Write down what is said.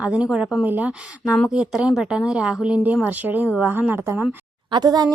അതിന് കുഴപ്പമില്ല, നമുക്ക് എത്രയും പെട്ടെന്ന് രാഹുലിന്റെയും വർഷയുടെയും വിവാഹം നടത്തണം. അത് തന്നെ.